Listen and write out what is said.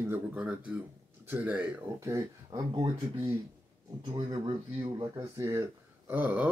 That we're going to do today, okay? I'm going to be doing a review, like I said, of